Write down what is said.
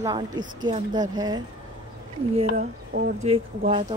Plant इसके अंदर है, ये रहा। और जो एक उगाया था।